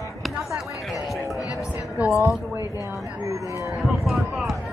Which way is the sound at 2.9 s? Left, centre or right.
Right.